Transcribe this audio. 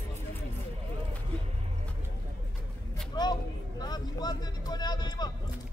Тази ситуация никой няма да има.